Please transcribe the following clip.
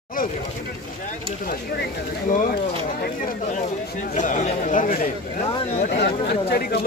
Hello.